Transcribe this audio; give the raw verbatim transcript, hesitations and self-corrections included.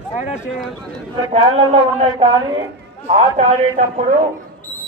క్యాన్లలో ఉన్నాయి కానీ ఆట ఆడేటప్పుడు.